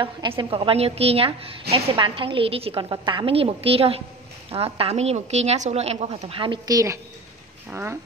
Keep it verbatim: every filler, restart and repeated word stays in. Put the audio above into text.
Em xem có, có bao nhiêu ki nhá. Em sẽ bán thanh lý đi chỉ còn có tám mươi nghìn một ki thôi. Đó, tám mươi nghìn một ki nhá. Số lượng em có khoảng tầm hai mươi ki này. Đó.